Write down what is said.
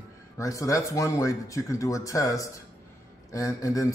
Right, so that's one way that you can do a test and then